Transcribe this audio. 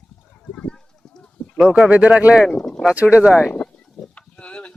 নৌকা বেঁধে রাখলেন না ছুটে যায়?